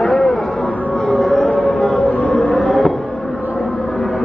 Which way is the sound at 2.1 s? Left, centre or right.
Left.